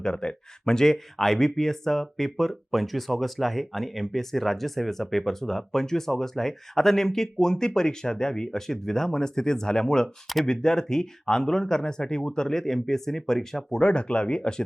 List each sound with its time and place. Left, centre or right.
0.0 s speech: centre
13.7 s speech: centre